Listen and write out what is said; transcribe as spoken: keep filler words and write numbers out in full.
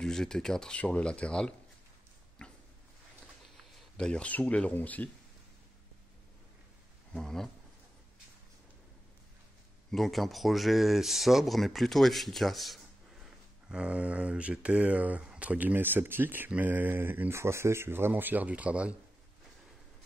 Du G T quatre sur le latéral. D'ailleurs sous l'aileron aussi. Voilà. Donc un projet sobre mais plutôt efficace. Euh, j'étais euh, entre guillemets sceptique, mais une fois fait, je suis vraiment fier du travail.